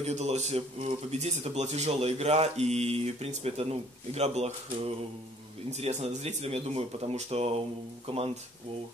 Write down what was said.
Удалось победить. Это была тяжелая игра, и, в принципе, это, ну, игра была интересна зрителям, я думаю, потому что у команд у